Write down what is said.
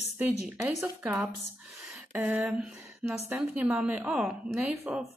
Wstydzi. Ace of Cups. Następnie mamy, o, Knave of